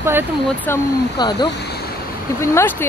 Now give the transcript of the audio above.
По этому вот самому МКАДу. И понимаю, что